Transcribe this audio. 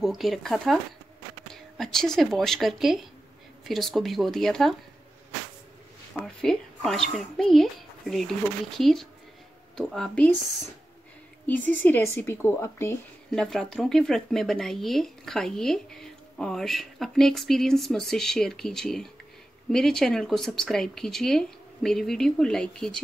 भिगो के रखा था, अच्छे से वॉश करके फिर उसको भिगो दिया था और फिर 5 मिनट में ये रेडी होगी खीर। तो आप भी इस इजी सी रेसिपी को अपने नवरात्रों के व्रत में बनाइए, खाइए और अपने एक्सपीरियंस मुझसे शेयर कीजिए। मेरे चैनल को सब्सक्राइब कीजिए, मेरी वीडियो को लाइक कीजिए।